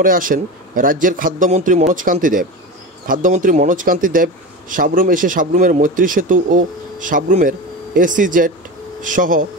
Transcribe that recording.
আসেন রাজ্যের খাদ্যমন্ত্রী মনোজকান্তি দেব। খাদ্যমন্ত্রী মনোজকান্তি দেব সাবরুম এসে সাবরুমের মৈত্রী সেতু ও সাবরুমের এসইজেড সহ।